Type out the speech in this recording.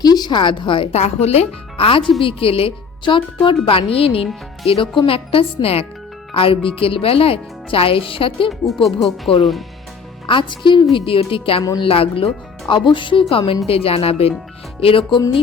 কি স্বাদ হয়। তাহলে আজ বিকেলে চটপট বানিয়ে নিন এরকম একটা স্ন্যাক, আর বিকেলবেলায় চায়ের সাথে উপভোগ করুন। আজকের ভিডিওটি কেমন লাগলো অবশ্যই কমেন্টে জানাবেন। এরকম।